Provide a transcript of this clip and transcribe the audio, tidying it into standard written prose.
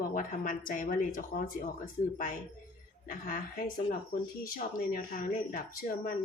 บอกว่าถ้ามั่นใจว่าเลขเจ้าของสิออกก็ซื้อไป นะคะ ให้สำหรับคนที่ชอบในแนวทางเลขดับเชื่อมั่น